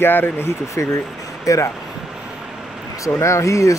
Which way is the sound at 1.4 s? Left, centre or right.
Left.